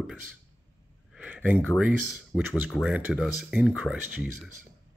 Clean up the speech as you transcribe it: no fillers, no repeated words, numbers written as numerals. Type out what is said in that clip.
And grace which was granted us in Christ Jesus.